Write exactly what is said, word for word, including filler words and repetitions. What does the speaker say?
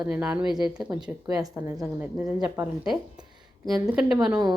నేను non veg అయితే కొంచెం ఎక్కువ వేస్తాను నిజంగా, నిజం చెప్పాలంటే. ఎందుకంటే మనం.